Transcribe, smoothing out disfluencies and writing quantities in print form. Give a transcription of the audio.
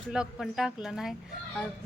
Blog पण टाकला नाही.